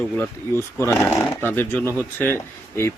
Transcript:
ওগুলো ইউজ করা যায় না, তাদের জন্য হচ্ছে এই।